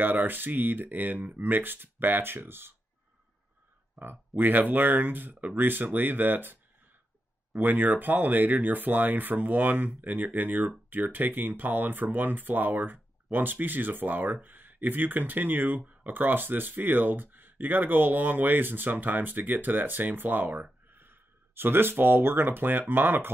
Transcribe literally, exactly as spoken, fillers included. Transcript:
Got our seed in mixed batches. Uh, we have learned recently that when you're a pollinator and you're flying from one and you're and you're you're taking pollen from one flower, one species of flower, if you continue across this field, you gotta go a long ways and sometimes to get to that same flower. So this fall we're gonna plant monoculture.